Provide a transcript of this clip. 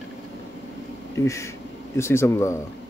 You see some of the